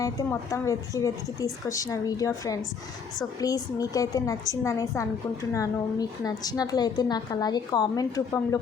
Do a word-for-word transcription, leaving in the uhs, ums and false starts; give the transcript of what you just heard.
అయితే మొత్తం వెతికి వెతికి తీసుకొచ్చిన video friends. So please మీకైతే నచ్చిందనేసి అనుకుంటున్నాను. మీకు నచ్చినట్లయితే నాకు అలాగే కామెంట్ రూపంలో.